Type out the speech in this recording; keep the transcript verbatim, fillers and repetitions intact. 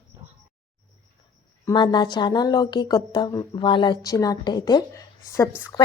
మన ఛానల్లోకి కొత్త వాళ్ళు వచ్చినట్టయితే సబ్స్క్రైబ్.